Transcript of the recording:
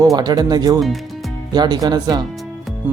व वाटाड्यांना घेऊन या ठिकाणाचा.